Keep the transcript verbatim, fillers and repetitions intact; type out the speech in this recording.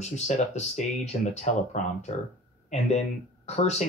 Who set up the stage and the teleprompter, and then cursing.